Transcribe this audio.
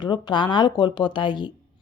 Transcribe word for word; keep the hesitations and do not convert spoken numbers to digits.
ప్రాణాలు కోల్పోతాయి.